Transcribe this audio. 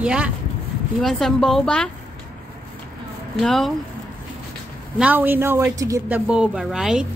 Yeah. You want some boba? No? Now we know where to get the boba, right?